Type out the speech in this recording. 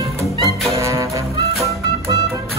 (no speech)